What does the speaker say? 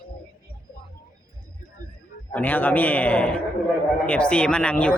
วันนี้เขาก็มี FC มานั่งอยู่